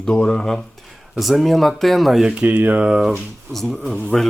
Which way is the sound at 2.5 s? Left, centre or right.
Right.